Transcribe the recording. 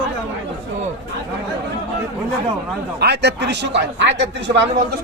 আয় 3300 কয়, আয় 3300, আমি 50।